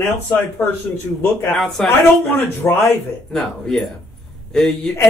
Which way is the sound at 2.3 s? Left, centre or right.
Left.